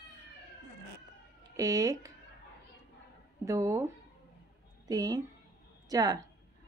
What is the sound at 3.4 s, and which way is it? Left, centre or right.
A woman's voice, centre.